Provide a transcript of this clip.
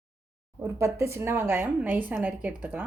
ஒரு 10 சின்ன வெங்காயம் நைஸாக நறுக்கி எடுத்துக்கலாம்.